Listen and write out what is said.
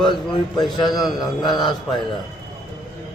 तुम्ही पैशाचा नंगानाच पाहिला.